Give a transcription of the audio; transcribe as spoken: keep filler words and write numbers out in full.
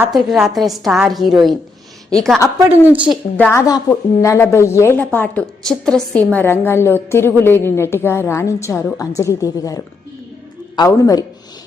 రాత్రికి రాత్రే star heroine. ఇక అప్పటి నుంచి దాదాపు నలభై ఏళ్ల పాటు చిత్రసీమ రంగంలో తిరుగులేని నటిగా రాణించారు అంజలీదేవి గారు. అవును మరి.